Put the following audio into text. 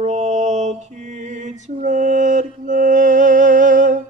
Rocket's red glare,